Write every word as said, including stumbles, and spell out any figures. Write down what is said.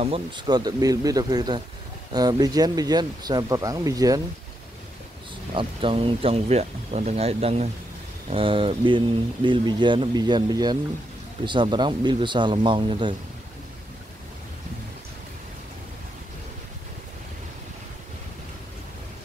មុនស្គាល់តែប៊ីលប៊ីដល់ពេលថាប៊ីយែនប៊ីយែនភាសាបារាំងប៊ីយែនអត់ចង់ចង់វគ្គប៉ុន្តែថ្ងៃដឹងបៀនប៊ីលប៊ីយែនប៊ីយែនប៊ីយែនភាសាបារាំងប៊ីលភាសាអាល្លឺម៉ង់អញ្ចឹងទៅ។